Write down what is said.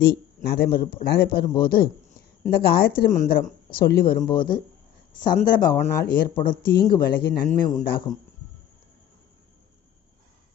நடைபெறும்போது இந்த காயத்ரி மந்திரம் சொல்லி வரும்போது சந்திர பகவானால் ஏற்படும் தீங்கு விலகி நன்மை உண்டாகும்.